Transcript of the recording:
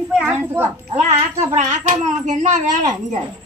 போய் ஆக்கு போ. எல்லாம் ஆக்க, அப்புறம் ஆக்காம உனக்கு என்ன வேலை இங்க?